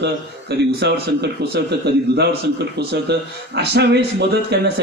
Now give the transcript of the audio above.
कधी उसावर संकट कोसळतं, कधी दुधावर संकट कोसळतं. अशा वेळेस मदत करण्यासाठी.